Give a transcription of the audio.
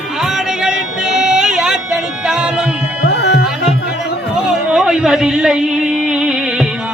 ஆடைகளிட்டு யார் தடுத்தாலும் அலைக்கடல் ஓய்வதில்லை.